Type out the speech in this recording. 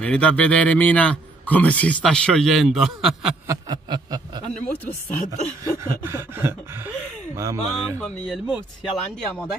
Venite a vedere Mina come si sta sciogliendo. نموت بالصد. Mamma mia. Mamma mia, الموت. يلا andiamo, dai.